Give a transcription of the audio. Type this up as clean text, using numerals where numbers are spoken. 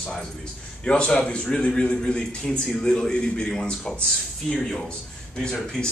Size of these. You also have these really, really, really teensy little itty bitty ones called spherules. These are pieces.